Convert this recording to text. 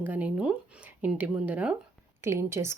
నేను ఇంటి ముందర క్లీన్ చేసుకు.